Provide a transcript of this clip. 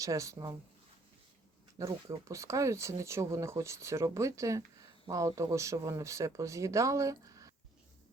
Чесно, руки опускаються, нічого не хочеться робити. Мало того, що вони все поз'їдали.